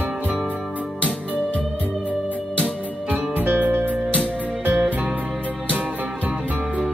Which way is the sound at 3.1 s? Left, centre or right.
Right.